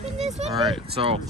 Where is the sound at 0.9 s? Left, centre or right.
Right.